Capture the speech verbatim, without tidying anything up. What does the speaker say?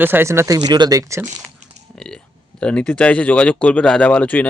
Sari centre থেকে ভিডিওটা দেখছেন। এই যে যারা নিতে চাইছে যোগাযোগ করবে রাজা বালুচুরি।